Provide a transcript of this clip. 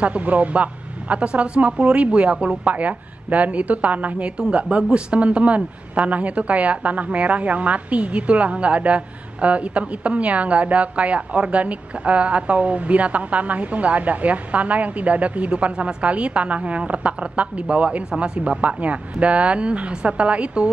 Satu gerobak atau 150.000 ya, aku lupa ya. Dan itu tanahnya itu nggak bagus teman-teman. Tanahnya tuh kayak tanah merah yang mati gitulah, nggak ada item-itemnya, nggak ada kayak organik atau binatang tanah itu nggak ada ya. Tanah yang tidak ada kehidupan sama sekali, tanah yang retak-retak dibawain sama si bapaknya. Dan setelah itu